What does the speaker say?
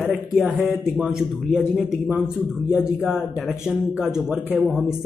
Direct किया है तिग्मांशु धूलिया जी ने। तिग्मांशु धूलिया जी का डायरेक्शन का जो वर्क है वो हम इससे